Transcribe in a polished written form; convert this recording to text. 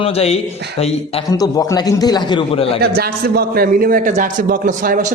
অনুযায়ী ভাই এখন তো বকনা কিনতেই লাখের উপরে লাগে। একটা জার্সি বকনা মিনিমাম, একটা জার্সি বকনা 6 মাসের।